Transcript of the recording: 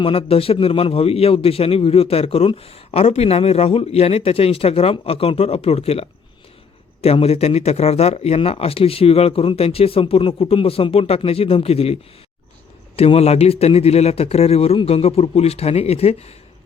मनात दहशत निर्माण व्हावी या उद्देशाने व्हिडिओ तयार करून आरोपी नामे राहुल याने त्याच्या इंस्टाग्राम अकाउंटवर अपलोड केला. त्यामध्ये त्यांनी तक्रारदार यांना अश्लील शिवीगाळ करून त्यांचे संपूर्ण कुटुंब संपवून टाकण्याची धमकी दिली. तेव्हा लागलीच त्यांनी दिलेल्या तक्रारीवरून गंगापूर पोलीस ठाणे येथे.